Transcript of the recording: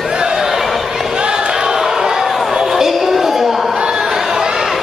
A コートでは。